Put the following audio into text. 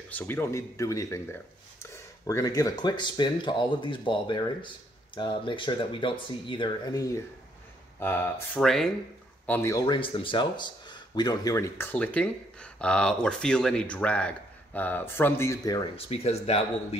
So we don't need to do anything there. We're going to give a quick spin to all of these ball bearings. Make sure that we don't see either any fraying on the O-rings themselves, we don't hear any clicking or feel any drag from these bearings, because that will